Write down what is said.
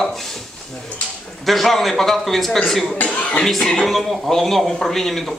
Державної податкової інспекції у місті Рівному, Головного управління Міндоходів.